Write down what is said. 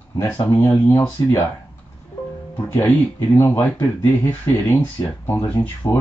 nessa minha linha auxiliar, porque aí ele não vai perder referência quando a gente for.